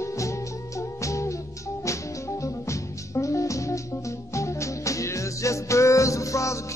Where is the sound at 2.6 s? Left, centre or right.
Left.